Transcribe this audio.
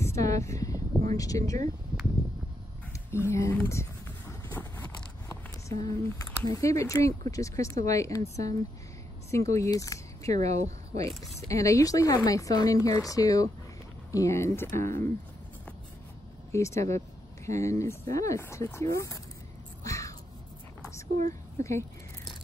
Stuff, orange ginger, and some my favorite drink, which is Crystal Light, and some single-use Purell wipes. And I usually have my phone in here too, and I used to have a pen. Is that a Tootsie Roll? Wow. Score. Okay.